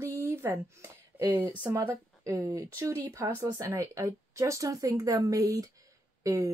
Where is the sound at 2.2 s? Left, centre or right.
Right.